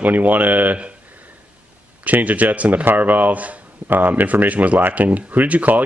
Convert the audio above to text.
When you want to change the jets in the Powervalve, information was lacking. Who did you call